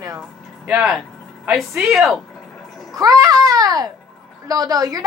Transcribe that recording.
Now. Yeah, I see you! Crap! No, no, you're